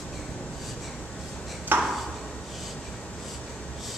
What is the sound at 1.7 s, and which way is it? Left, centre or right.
Ping, right.